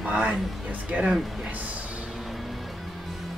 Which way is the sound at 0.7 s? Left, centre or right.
Right.